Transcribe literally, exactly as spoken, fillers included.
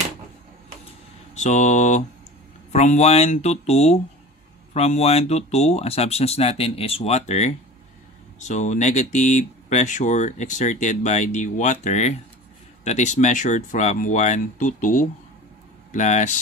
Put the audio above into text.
So, from one to two, from one to two, ang substance natin is water. So, negative pressure exerted by the water that is measured from one to two plus.